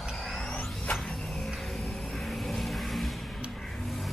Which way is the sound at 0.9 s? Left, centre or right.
Centre.